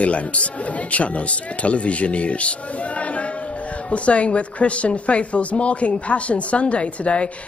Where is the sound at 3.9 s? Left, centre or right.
Left.